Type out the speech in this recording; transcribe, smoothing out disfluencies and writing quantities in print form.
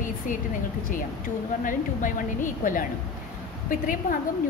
Easy ആയിട്ട് നിങ്ങൾക്ക് ചെയ്യാം. 2 എന്ന് പറഞ്ഞാലും 2 ബൈ 1-ന് ഈക്വൽ ആണ്. അപ്പോൾ ഇത്രയും ഭാഗം.